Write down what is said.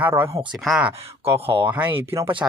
2565 ก็ขอให้พี่น้องประชา